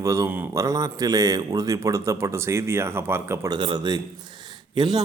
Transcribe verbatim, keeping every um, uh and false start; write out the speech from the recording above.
என்பதும் வரலாற்றிலே உறுதிப்படுத்தப்பட்ட செய்தியாக பார்க்கப்படுகிறது. எல்லா.